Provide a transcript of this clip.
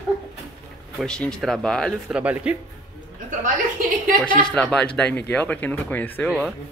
Postinho de trabalho. Você trabalha aqui? Eu trabalho aqui. Postinho de trabalho de Dai Miguel, pra quem nunca conheceu, ó.